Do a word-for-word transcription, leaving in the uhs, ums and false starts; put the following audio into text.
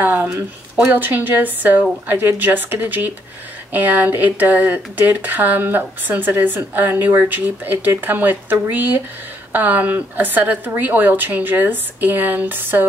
Um, oil changes. So I did just get a Jeep, and it do, did come, since it is a newer Jeep, it did come with three, um, a set of three oil changes, and so.